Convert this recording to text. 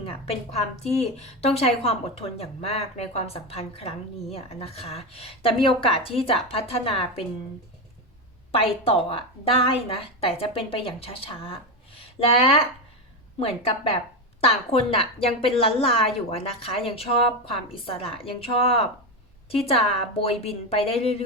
อ่ะเป็นความที่ต้องใช้ความอดทนอย่างมากในความสัมพันธ์ครั้งนี้อะนะคะ แต่มีโอกาสที่จะพัฒนาเป็น ไปต่อได้นะ แต่จะเป็นไปอย่างช้าๆ และ เหมือนกับแบบต่างคนน่ะยังเป็นลันลาอยู่นะคะ ยังชอบความอิสระยังชอบที่จะโบยบินไปได้เรื่อยๆ